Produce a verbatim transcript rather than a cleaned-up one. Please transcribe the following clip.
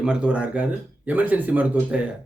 மருத்துவராக இருக்கார். எமர்ஜென்சி மருத்துவத்தை.